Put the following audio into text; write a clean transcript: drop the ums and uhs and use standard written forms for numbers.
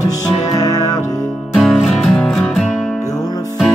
Shout it. Gonna.